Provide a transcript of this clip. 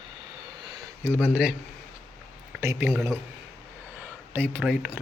ಇಲ್ಲಿ ಬಂದರೆ ಟೈಪಿಂಗ್ಗಳು, type right.